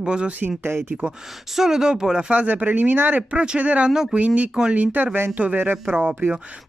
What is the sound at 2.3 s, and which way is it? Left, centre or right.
Speech, right.